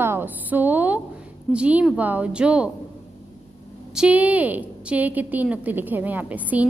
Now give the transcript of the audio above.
वाव सो, gym वाव जो, चे, चे के तीन नुक्ते लिखे हुए हैं यहाँ पे, सीन।